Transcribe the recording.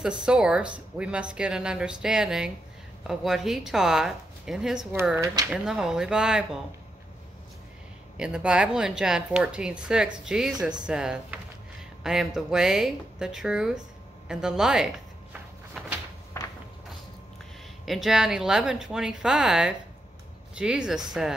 The source, we must get an understanding of what he taught in his word in the Holy Bible. In the Bible, in John 14:6, Jesus said, I am the way, the truth, and the life. In John 11:25, Jesus said,